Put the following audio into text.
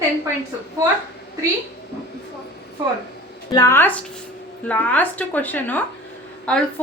10 points. 4, 3, 4. Last question ಅವಳು.